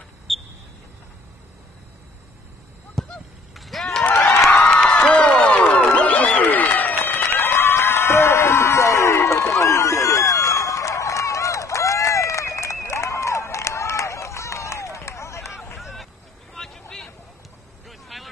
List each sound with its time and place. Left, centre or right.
0.3 s a sound: centre
3.0 s honk: centre
3.5 s run: centre
4.5 s a sound: centre; by 15.5 s left
15.8 s vehicle: centre
17.8 s vehicle: centre